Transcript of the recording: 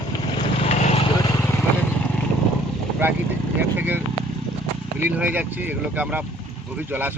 মানে প্রাকৃতিক এর থেকে বিলীন হয়ে যাচ্ছে, এগুলোকে আমরা গভীর জলাশয়।